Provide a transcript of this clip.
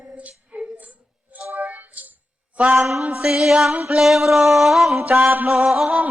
ฟังเสียงเพลงร้องจากน้อง